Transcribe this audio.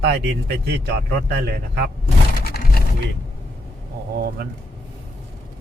ใต้ดินไปที่จอดรถได้เลยนะครับ อุ้ย โอ้โหมัน